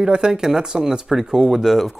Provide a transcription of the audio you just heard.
I think, and that's something that's pretty cool with the, of